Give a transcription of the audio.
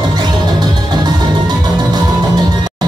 (no speech)